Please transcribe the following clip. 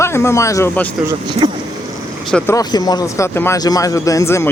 І ми майже, ви бачите, вже ще трохи, можна сказати, майже до ензиму.